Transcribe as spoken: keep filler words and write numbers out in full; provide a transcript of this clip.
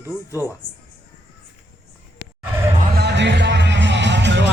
બધું જોવા. તો.